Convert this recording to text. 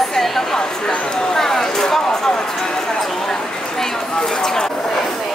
很好吃。那帮我上我去。没有，有几个人。